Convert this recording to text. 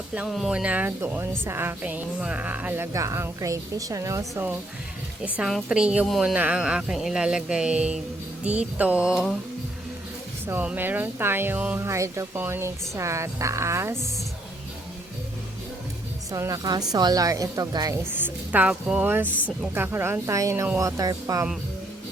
Lang muna doon sa aking mga aalagaang crayfish, ano. So, isang trio muna ang aking ilalagay dito. So, meron tayong hydroponic sa taas. So, naka-solar ito, guys. Tapos, magkakaroon tayo ng water pump.